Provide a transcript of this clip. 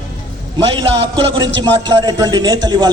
మహిళా హక్కుల గురించి మాట్లాడేటువంటి నేతలు ఇవాళ.